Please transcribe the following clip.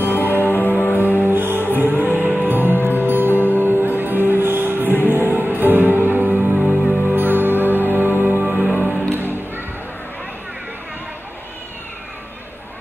Vì em thôi, vì em thôi.